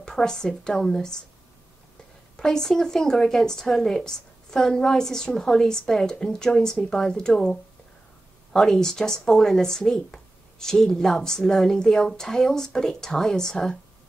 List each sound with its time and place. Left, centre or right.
0.0 s speech: centre
2.3 s speech: centre
8.5 s speech: centre